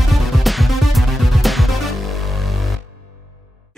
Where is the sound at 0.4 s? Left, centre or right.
Centre.